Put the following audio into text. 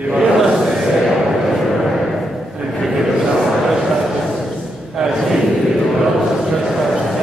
Give us this day our daily bread, and forgive us our trespasses, as we forgive those who trespass.